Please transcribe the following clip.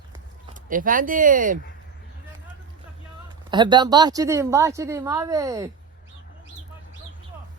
Efendim. Ben bahçedeyim, bahçedeyim abi.